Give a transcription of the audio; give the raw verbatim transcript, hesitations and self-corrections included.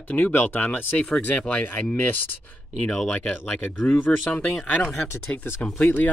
The new belt on, let's say for example I, I missed, you know, like a like a groove or something. I don't have to take this completely